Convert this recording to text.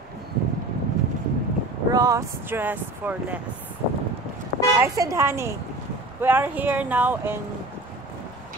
Ross Dress for Less. I said, honey, we are here now in